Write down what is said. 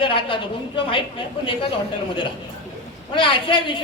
राहतात, रूमचं माहीत नाही, पण एकाच हॉटेलमध्ये राहतात. म्हणजे अशा विषय.